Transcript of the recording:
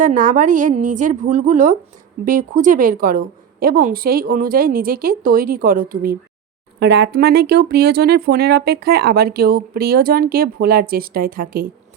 না বাড়িয়ে নিজের ভুলগুলো খুঁজে বের করো এবং সেই অনুযায়ী নিজেকে তৈরি করো তুমি। রাত মানে কেউ প্রিয়জনের ফোনের অপেক্ষায়, আবার কেউ প্রিয়জনকে ভোলার চেষ্টায় থাকে।